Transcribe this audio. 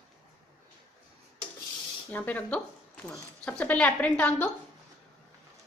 यहाँ पे रख दो। हाँ, सबसे पहले एप्रन टांग दो।